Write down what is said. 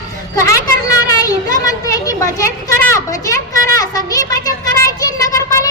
काय करणार आहे? इथं म्हणतोय की बचत करा, बचत करा, सगळी बचत करायची नगरपालिका.